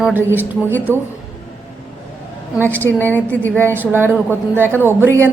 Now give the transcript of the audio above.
ನೋಡ್ರಿ, ಇಷ್ಟು ಮುಗೀತು. ನೆಕ್ಸ್ಟ್ ಇನ್ನೇನೈತಿ, ದಿವ್ಯಾ ಇಷ್ಟು ಉಳ್ಳಾಗಡ್ಡಿ ಹುರ್ಕೋತಂದ. ಯಾಕಂದ್ರೆ ಒಬ್ಬರಿಗೆ.